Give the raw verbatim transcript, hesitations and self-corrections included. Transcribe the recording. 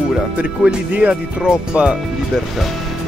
Per quell'idea di troppa libertà.